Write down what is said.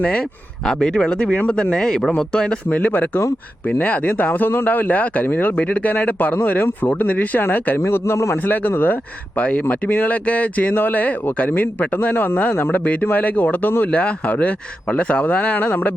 തന്നെ ആ ബെയ്റ്റ് വെള്ളത്തിൽ വീഴുമ്പോൾ തന്നെ ഇവിടെ മൊത്തം അതിന്റെ സ്മെല്ല് പരക്കും. പിന്നെ അധികം താമസമൊന്നും ഉണ്ടാവില്ല, കരിമീനുകൾ ബെയ്റ്റ് എടുക്കാനായിട്ട് പറന്നു വരും. ഫ്ലോട്ട് നിരീക്ഷിച്ചാണ് കരിമീൻ കൊത്തുന്നത് നമ്മൾ മനസ്സിലാക്കുന്നത്. ഈ മറ്റു മീനുകളൊക്കെ ചെയ്യുന്ന പോലെ കരിമീൻ പെട്ടെന്ന് തന്നെ വന്ന് നമ്മുടെ ബെയ്റ്റും വായിലേക്ക് ഓടത്തൊന്നുമില്ല. അവർ വളരെ സാവധാനമാണ് നമ്മുടെ.